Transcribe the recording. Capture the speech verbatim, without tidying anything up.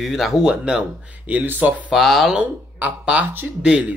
Vive na rua? Não. Eles só falam a parte deles.